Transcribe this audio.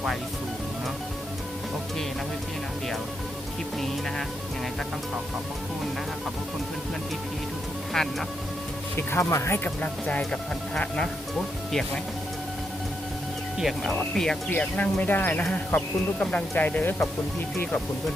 ไวสูงเนาะ โอเคนะพี่ๆนะเดี๋ยวคลิปนี้นะฮะยังไงก็ต้องขอขอบพระคุณนะฮะขอบพระคุณเพื่อนๆพี่ๆทุกๆท่านเนาะ ที่เข้ามาให้กำลังใจกับพันธะนะโอ๊ยเปียกไหม เปียกนะว่าเปียกเปียกนั่งไม่ได้นะฮะขอบคุณทุกกำลังใจเด้อขอบคุณพี่ๆขอบคุณเพื่อน